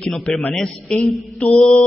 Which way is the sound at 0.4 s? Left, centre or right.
Centre.